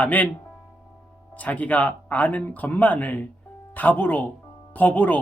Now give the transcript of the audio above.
아멘. 자기가 아는 것만을 답으로 법으로.